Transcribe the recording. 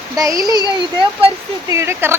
Daily ఇక ఇదే పరిస్థితి.